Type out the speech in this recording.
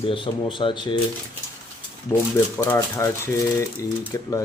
બે સમોસા છે, બોમ્બે પરાઠા છે, એ કેટલા?